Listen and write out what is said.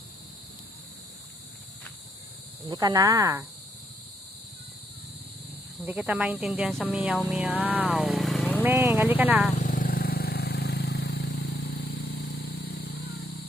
Hindi ka na. Hindi kita maintindihan sa miyaw-miyaw. Meng Meng, halika na.